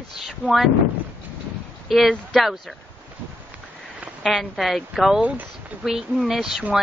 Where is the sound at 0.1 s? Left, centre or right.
Centre.